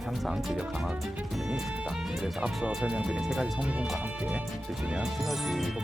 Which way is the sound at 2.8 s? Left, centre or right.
Right.